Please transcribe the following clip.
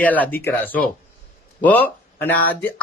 દીકરા છો હો. અને આજે.